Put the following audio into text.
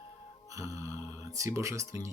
Ці божественні